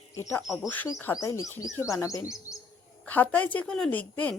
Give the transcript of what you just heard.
এটা অবশ্যই খাতায় লিখে লিখে বানাবেন। খাতায় যেগুলো লিখবেন।